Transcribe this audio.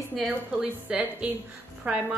Nail polish set in Primark.